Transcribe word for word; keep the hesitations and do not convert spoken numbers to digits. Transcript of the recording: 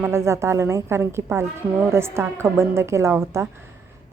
मला जाता आलं नाही, कारण की पालखीमुळं रस्ता अख्खा बंद केला होता.